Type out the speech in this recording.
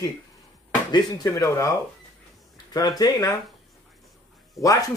Listen to me though, dog. Trying to tell you now. Watch who.